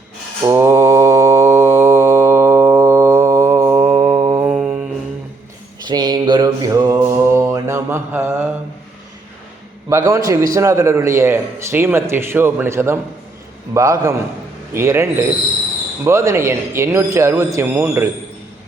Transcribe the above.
ஓம் ஸ்ரீ குருப்யோ நமஹ. பகவான் ஸ்ரீ விஸ்வநாதர் அருளிய ஸ்ரீமத் ஈஷோபனிஷதம் பாகம் 2, போதனை எண் 863.